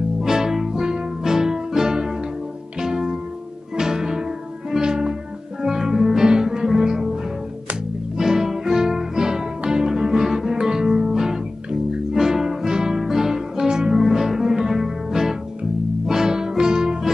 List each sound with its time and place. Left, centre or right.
0.2 s music: centre
8.2 s music: centre